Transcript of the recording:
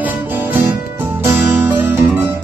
(no speech)